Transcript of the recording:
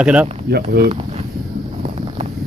It up? Yeah.